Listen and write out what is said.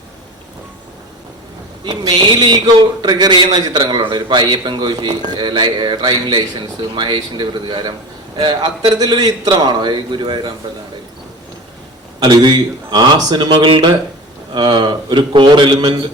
ഈ mail ego trigger ചെയ്യുന്ന ചിത്രങ്ങളുണ്ട്. ഇപ്പൊ അയ്യപ്പൻ കോശി, ഡ്രൈവിംഗ് ലൈസൻസ്, മഹേഷിന്റെ പ്രതികാരം, അത്തരത്തിലൊരു ചിത്രമാണോ ഈ ഗുരുവായൂർ അമ്പലനടയിൽ? അല്ല, ഇത് ആ സിനിമകളുടെ ഒരു കോർ എലിമെന്റ്.